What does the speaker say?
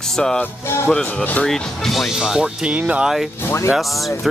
What is it, a 314 I S?